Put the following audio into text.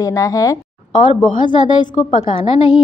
देना है और बहुत ज़्यादा इसको पकाना नहीं।